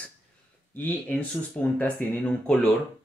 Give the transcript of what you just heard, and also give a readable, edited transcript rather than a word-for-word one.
Y en sus puntas tienen un color.